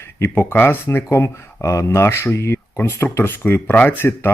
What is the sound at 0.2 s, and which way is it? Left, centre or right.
A man's voice, left.